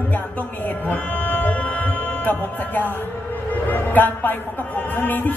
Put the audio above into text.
อย่างต้องมีเหตุผล กับผมสัญญา การไปของกับผมครั้งนี้ที่